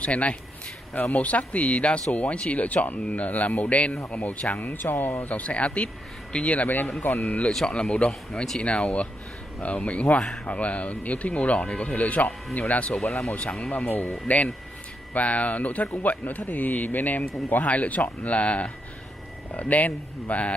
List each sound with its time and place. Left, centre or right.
0.0 s speech: left
12.9 s speech: centre
13.3 s speech: left